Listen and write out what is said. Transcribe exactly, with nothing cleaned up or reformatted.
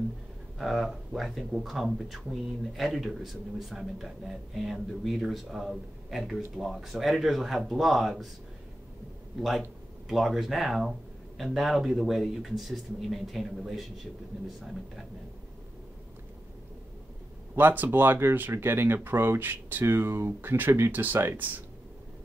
Uh, I think will come between editors of new assignment dot net and the readers of editors' blogs. So editors will have blogs like Bloggers Now, and that'll be the way that you consistently maintain a relationship with new assignment dot net. Lots of bloggers are getting approached to contribute to sites.